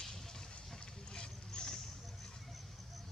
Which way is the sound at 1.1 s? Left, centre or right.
Left.